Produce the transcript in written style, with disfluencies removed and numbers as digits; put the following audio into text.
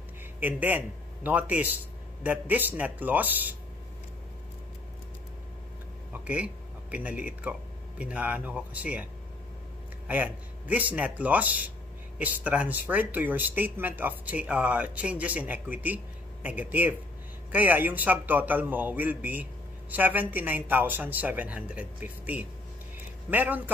And then, notice that this net loss, okay, pinaliit ko, pinaano ko kasi eh. Ayan, this net loss is transferred to your statement of changes in equity negative. Kaya yung subtotal mo will be 79,750. Meron ka